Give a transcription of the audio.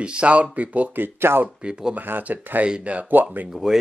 ពិសោធន៍ពីព្រោះគេចោទពីព្រោះមហាសេដ្ឋីកក់មេងវេ។